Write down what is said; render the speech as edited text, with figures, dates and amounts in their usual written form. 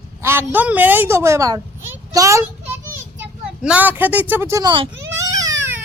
একদম মেরেই দেবো এবার। চল। না, খেতে ইচ্ছা করছে নয়।